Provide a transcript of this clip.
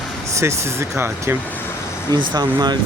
Sessizlik hakim. İnsanlar.